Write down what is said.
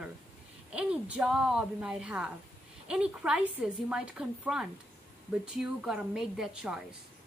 Any job you might have, any crisis you might confront, but you gotta make that choice.